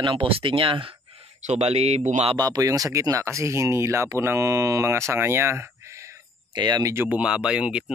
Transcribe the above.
Ng poste niya. So bali bumaba po yung sa gitna kasi hinila po ng mga sanga niya. Kaya medyo bumaba yung gitna.